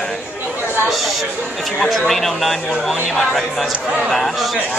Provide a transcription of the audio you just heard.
If you watch Reno 911, you might recognize her from that. Okay.